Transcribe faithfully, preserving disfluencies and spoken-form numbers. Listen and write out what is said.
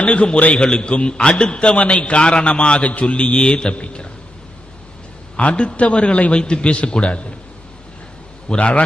அணுகுமுறைகளுக்கும் அடுத்தவனை காரணமாக சொல்லியே தப்பிக்கிறான். அடுத்தவர்களை வைத்து பேசக்கூடாது. ஒரு அழகான.